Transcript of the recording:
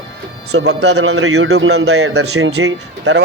So భక్తాదులందరూ YouTube నందు దర్శించి తర్వాత.